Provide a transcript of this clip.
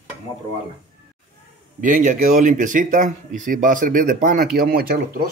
Vamos a probarla. Bien, ya quedó limpiecita y sí va a servir de pan. Aquí vamos a echar los trozos.